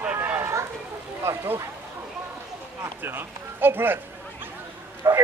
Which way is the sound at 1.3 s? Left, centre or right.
Right.